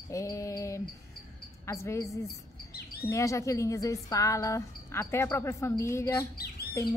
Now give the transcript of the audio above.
Às vezes, que nem a Jaqueline às vezes fala, até a própria família tem.